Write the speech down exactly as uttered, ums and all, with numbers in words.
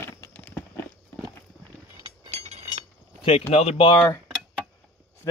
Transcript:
Take another bar.